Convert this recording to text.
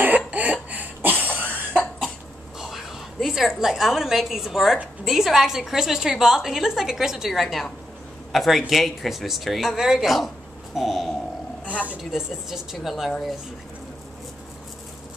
Oh my God. These are, like, I want to make these work. These are actually Christmas tree balls, but he looks like a Christmas tree right now. A very gay Christmas tree. A very gay. Oh. I have to do this. It's just too hilarious.